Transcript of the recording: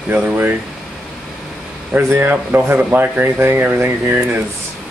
The other way. There's the amp. I don't have it mic'd or anything. Everything you're hearing is